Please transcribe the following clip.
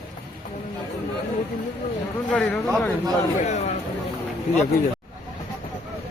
নতুন গাড়ি, নতুন গাড়ি।